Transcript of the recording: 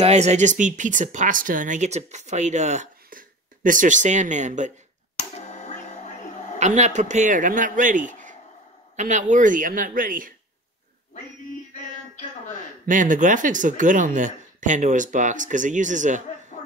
Guys, I just beat Pizza Pasta and I get to fight Mr. Sandman, but I'm not prepared. I'm not ready. I'm not worthy. I'm not ready. Man, the graphics look good on the Pandora's Box because it uses a